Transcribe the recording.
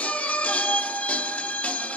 (no speech)